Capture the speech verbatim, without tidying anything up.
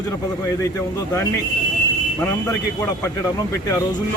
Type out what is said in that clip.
భోజన పథకం ఏదైతే ఉందో దాన్ని మనందరికీ కూడా పట్టెడు అన్నం పెట్టి ఆ రోజుల్లో.